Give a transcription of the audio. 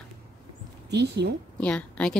Dihiu? Yeah, I can.